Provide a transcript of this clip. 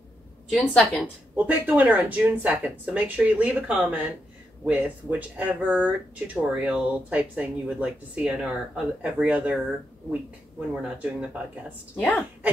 June 2nd. We'll pick the winner on June 2nd. So make sure you leave a comment with whichever tutorial type thing you would like to see on our every other week when we're not doing the podcast. Yeah.